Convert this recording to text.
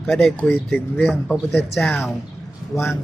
ก็ได้คุยถึงเรื่องพระพุทธเจ้าวาง